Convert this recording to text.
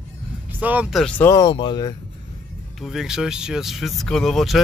Są też są, ale tu w większości jest wszystko nowoczesne.